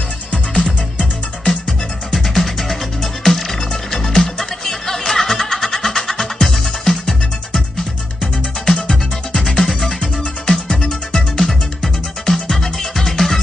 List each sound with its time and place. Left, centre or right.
0.9 s music: left
2.1 s music: centre